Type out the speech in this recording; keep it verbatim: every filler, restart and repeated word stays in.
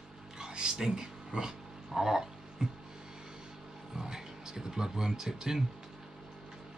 God, they stink. Oh. Oh. Right, let's get the bloodworm tipped in.